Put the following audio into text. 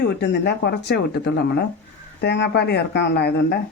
ഊറ്റുന്നില്ല, കുറച്ചേ ഊറ്റത്തുള്ളൂ. നമ്മൾ തേങ്ങാപ്പാൽ ചേർക്കാനുള്ളതായതുകൊണ്ട്.